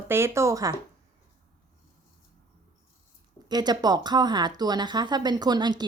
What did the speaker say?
Potato ค่ะ แกจะปอกเข้าหาตัวนะคะ ถ้าเป็นคนอังกฤษ